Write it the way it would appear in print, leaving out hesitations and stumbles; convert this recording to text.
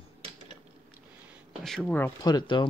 Not sure where I'll put it though.